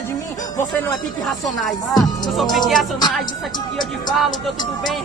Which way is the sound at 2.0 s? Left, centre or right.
Centre.